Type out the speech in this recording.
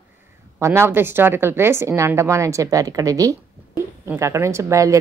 One of the historical place in Andaman అని చెప్పారు ఇక్కడ ఇది. ఇంకా అక్కడ నుంచి బయలుదేరి.